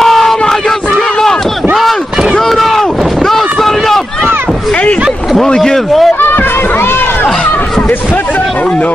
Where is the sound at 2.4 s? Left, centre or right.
Centre.